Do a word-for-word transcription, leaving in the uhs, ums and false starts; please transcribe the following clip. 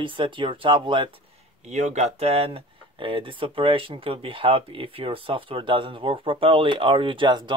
Reset your tablet Yoga ten. Uh, this operation could be help if your software doesn't work properly or you just don't.